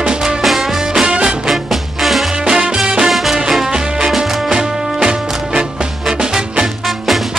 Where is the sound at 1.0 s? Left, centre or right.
Centre.